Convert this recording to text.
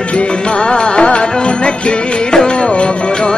बीमारून खीरो।